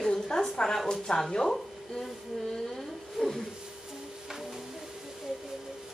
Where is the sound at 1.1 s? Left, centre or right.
Left.